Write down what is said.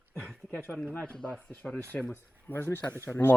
Таке чорне не знаю, чи вдасться чорне з чимось. Можеш змішати чорне з